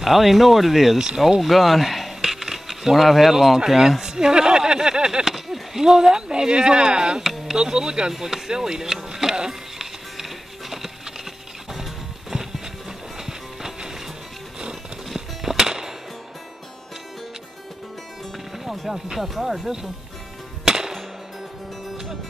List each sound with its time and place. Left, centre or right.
0.0 s speech: centre
1.4 s speech: centre
4.0 s a sound: centre
5.2 s a sound: centre
5.9 s speech: centre
8.1 s a sound: centre
11.7 s music: centre
18.6 s speech: centre
20.6 s music: centre